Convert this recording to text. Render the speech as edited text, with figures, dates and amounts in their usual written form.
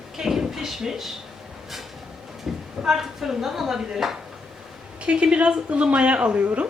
Kekim pişmiş. Artık fırından alabilirim. Keki biraz ılımaya alıyorum.